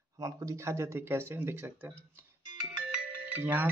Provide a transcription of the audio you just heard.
हम आपको दिखा देते हैं कैसे, देख सकते हैं यहाँ।